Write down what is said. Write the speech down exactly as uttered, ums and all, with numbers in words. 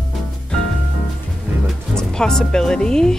It's a possibility.